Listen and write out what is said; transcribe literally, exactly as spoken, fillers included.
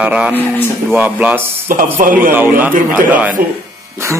Kisaran dua belas sepuluh tahunan ada ini.